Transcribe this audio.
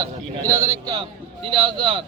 3000 একা, 3000।